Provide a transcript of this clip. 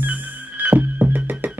(no speech)